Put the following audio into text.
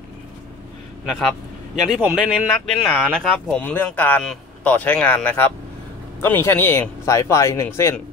นะครับ อย่างที่ผมได้เน้นนักเน้นหนานะครับ ผมเรื่องการต่อใช้งานนะครับ ก็มีแค่นี้เองสายไฟ1เส้น